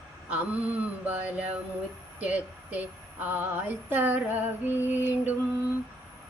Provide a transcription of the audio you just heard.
അമ്പലമുറ്റത്തെ ആൽത്തറ വീണ്ടും.